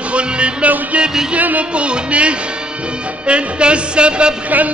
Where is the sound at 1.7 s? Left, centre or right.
Right.